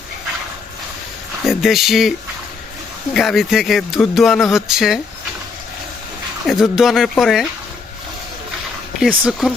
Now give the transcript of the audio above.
দেশি গাভী থেকে দুধ দোয়ানো হচ্ছে। দুধ দোয়ানোর পরে কিছুক্ষণ।